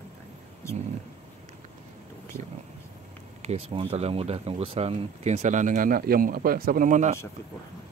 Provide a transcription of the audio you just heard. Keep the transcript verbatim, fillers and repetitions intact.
Hmm. Okey. Okey, semoga Allah mudahkan urusan. Kirim salam dengan anak yang apa, siapa nama anak? Syafiqur Rahman.